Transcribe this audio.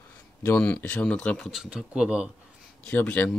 John, ich habe nur 3% Akku, aber hier habe ich einen.